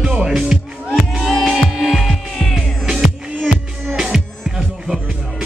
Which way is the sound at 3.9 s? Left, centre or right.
Centre.